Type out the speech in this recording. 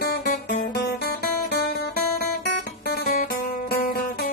(no speech)